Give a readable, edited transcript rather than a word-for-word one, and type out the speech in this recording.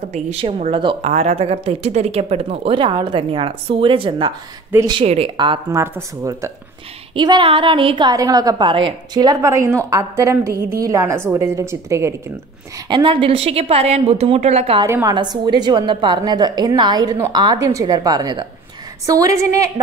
ദേഷ്യമുള്ളതോ ആരാധകർ തെറ്റിദ്ധരിക്കപ്പെടുന്ന ഒരാൾ തന്നെയാണ് സൂരജ് എന്ന ദിൽഷയുടെ ആത്മാർത്ഥ സുഹൃത്ത്. ഇവൻ ആരാണ് ഈ കാര്യങ്ങളൊക്കെ പറയാൻ? ചിലർ പറയുന്നു അത്തരം രീതിയിലാണ് സൂരജിനെ ചിത്രീകരിക്കുന്നത്. എന്നാൽ ദിൽഷയ്ക്ക് പറയാൻ ബുദ്ധിമുട്ടുള്ള കാര്യമാണ് സൂരജ് വന്ന് പറഞ്ഞത് എന്നായിരുന്നു ആദ്യം ചിലർ പറഞ്ഞത്. സൂരജിനെ